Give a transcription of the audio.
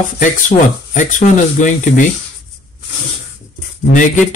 Of x1. x1 is going to be negative.